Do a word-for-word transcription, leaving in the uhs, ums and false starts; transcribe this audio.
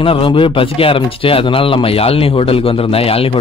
ரொம்பவே பசிக்க ஆரம்பிச்சிட்டு அதனால நம்ம யாழினி ஹோட்டலுக்கு வந்திருந்தேன். யாழினி.